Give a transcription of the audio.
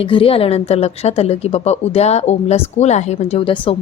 घरी आल्यानंतर लक्षात आलं की बाबा उद्या ओमला स्कूल आहे, म्हणजे उद्या.